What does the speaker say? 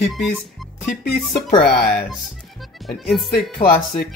Teepee Surprise. An instant classic.